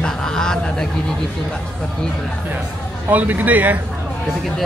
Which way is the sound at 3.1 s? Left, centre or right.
Right.